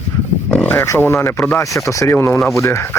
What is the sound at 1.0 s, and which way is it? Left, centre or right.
Speech, left.